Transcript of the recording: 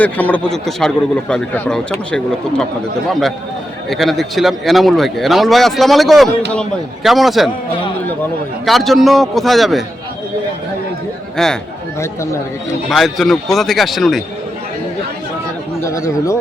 খামার উপযুক্ত সার গরুগুলো প্রায় বিক্রয় করা হচ্ছে, আমরা সেগুলো তথ্য আপনাদের দেবো। আমরা এখানে দেখছিলাম এনামুল ভাইকে। এনামুল ভাই, আসসালামু আলাইকুম। সালাম ভাই। কেমন আছেন? আলহামদুলিল্লাহ ভালো ভাই। কার জন্য, কোথায় যাবে? হ্যাঁ, ভাই তার না আর কি। ভাইয়ের জন্য। কোথা থেকে আসছেন উনি? কোন জায়গাতে হলো?